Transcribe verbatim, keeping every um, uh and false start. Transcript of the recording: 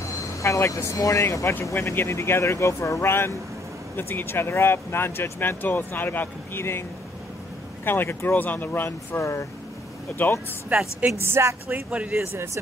Kind of like this morning, a bunch of women getting together to go for a run, lifting each other up, non-judgmental. It's not about competing. Kind of like a girls on the run for adults. That's exactly what it is, and it's